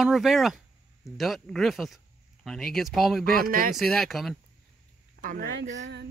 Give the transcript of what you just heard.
Rivera, Dut Griffith, and he gets Paul McBeth. Couldn't see that coming. I'm next.